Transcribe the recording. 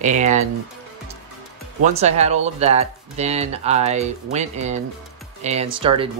And once I had all of that, then I went in and started